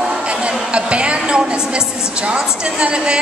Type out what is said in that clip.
And then a band known as Mrs. Johnston that they